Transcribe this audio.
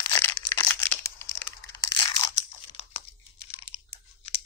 (no speech)